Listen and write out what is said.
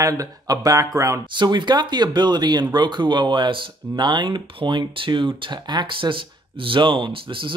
Add a background. So we've got the ability in RokuOS 9.2 to access zones. This is